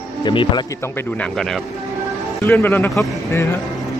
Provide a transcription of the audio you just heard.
จะมีภารกิจต้องไปดูหนังก่อนนะครับ เลื่อนไปแล้วนะครับนี่ฮะ